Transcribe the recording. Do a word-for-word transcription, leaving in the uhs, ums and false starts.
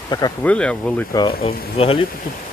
Така хвиля велика, а взагалі тут.